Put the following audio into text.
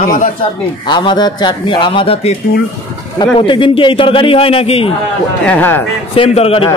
আমাদা চাটনি, আমাদা তেঁতুল। প্রত্যেকদিন কি এই তরকারি হয় নাকি? হ্যাঁ, সেম তরকারি।